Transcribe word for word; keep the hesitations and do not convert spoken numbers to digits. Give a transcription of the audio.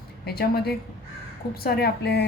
ह्याच्यामध्ये खूप सारे आपले.